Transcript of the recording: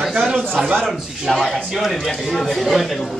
Sacaron, salvaron la vacación, el viaje de ida, el viaje de vuelta.